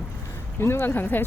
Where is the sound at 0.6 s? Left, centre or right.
Left.